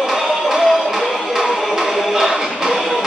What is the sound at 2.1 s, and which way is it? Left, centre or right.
Music, centre.